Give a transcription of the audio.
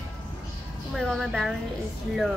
Oh my god, my battery is low.